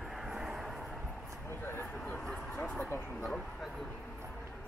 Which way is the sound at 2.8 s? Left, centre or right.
Left.